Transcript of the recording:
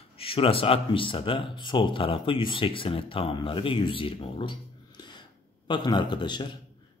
Şurası 60 ise da sol tarafı 180'e tamamlar ve 120 olur. Bakın arkadaşlar.